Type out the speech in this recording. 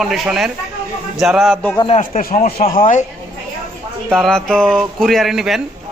কন্ডিশনের। যারা দোকানে আসতে সমস্যা হয় তারা তো কুরিয়ারে নেবেন।